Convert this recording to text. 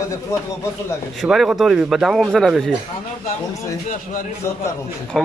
সুপারি কত করি? দাম কমছে না বেশি? কমছে। সবটা কমছে।